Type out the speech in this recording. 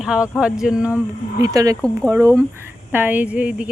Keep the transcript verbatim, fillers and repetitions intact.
হাওয়া খাওয়ার জন্য, ভিতরে খুব গরম, তাই যে এইদিকে।